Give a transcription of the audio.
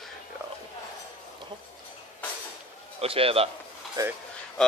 Ja. Oho. Onks vielä jotain? Ei.